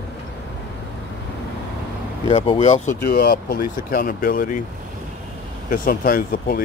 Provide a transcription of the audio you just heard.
Yeah, but we also do police accountability, because sometimes the police